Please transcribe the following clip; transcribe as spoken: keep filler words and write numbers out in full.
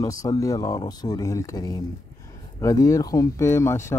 ونصلي على रसूलिहिल करीम। गदीर खुम पे माशा।